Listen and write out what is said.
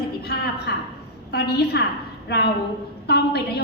สิทธิภาพค่ะ ตอนนี้ค่ะเราต้องเป็นนโย